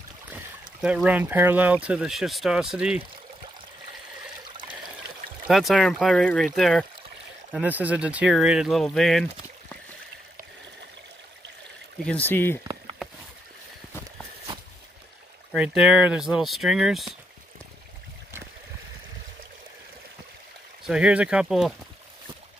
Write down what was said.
that run parallel to the schistosity. That's iron pyrite right there. And this is a deteriorated little vein. You can see right there, there's little stringers. So here's a couple